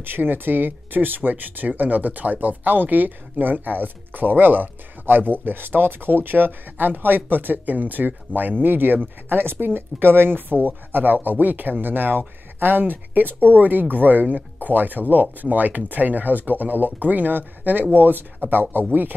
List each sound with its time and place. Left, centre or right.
0.0 s speech: right